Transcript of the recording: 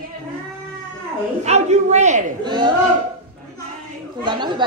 Are you ready? Yeah. Cause I know he about.